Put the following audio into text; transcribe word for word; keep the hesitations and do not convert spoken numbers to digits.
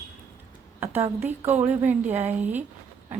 आता अगदी कवळी भेंडी आहे ही. आणि.